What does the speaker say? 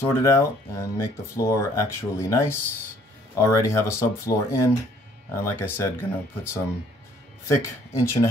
Sort it out and make the floor actually nice. Already have a subfloor in, and like I said, gonna put some thick 1.5 inch